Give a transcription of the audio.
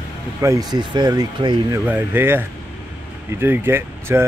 The place is fairly clean around here. You do get